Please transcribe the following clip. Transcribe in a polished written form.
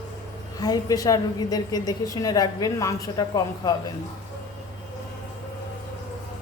High pressure রুগীদেরকে দেখে শুনে রাখবেন, মাংসটা কম খাওয়াবেন।